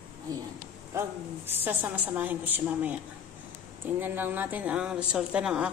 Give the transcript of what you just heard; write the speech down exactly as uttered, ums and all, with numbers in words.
Ayan. Pag sasama-samahin ko siya mamaya. Tingnan lang natin ang resulta ng